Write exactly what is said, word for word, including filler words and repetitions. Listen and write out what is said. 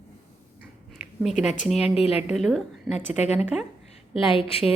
మీకు నచ్చినాయండి ఈ లడ్డూలు? నచ్చితే కనుక లైక్, షేర్.